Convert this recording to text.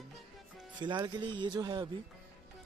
फ़िलहाल के लिए ये जो है अभी।